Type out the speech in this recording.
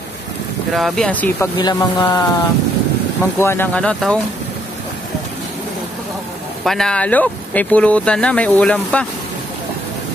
Grabe, ang sipag nila mga mangkuha ng ano, tahong. Panalo, may pulutan na, may ulam pa.